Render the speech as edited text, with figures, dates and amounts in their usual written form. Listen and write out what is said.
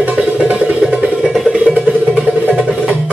(no speech)